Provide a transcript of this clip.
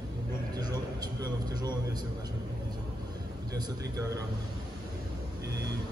Он был чемпионом в тяжелом весе в нашем дивизии, 93 килограмма. И